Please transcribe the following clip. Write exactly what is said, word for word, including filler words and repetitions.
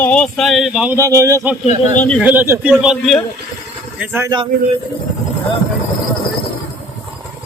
অবস্থা এই বাবুদা রয়েছে, সব টোপর বানিয়ে ফেলেছে তিরপল দিয়ে। এ সাইডে আমি রয়েছি।